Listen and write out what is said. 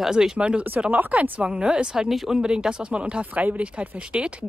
Also ich meine, das ist ja dann auch kein Zwang, ne? Ist halt nicht unbedingt das, was man unter Freiwilligkeit versteht.